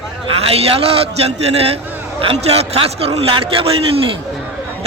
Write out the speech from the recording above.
याला जनतेने, आमच्या खास करून लाडक्या बहिणींनी.